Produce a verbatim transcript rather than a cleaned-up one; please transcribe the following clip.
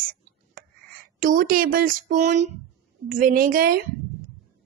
two tablespoon vinegar.